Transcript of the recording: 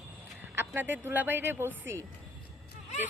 আপনাদের দুলাভাইরে বলছি যে।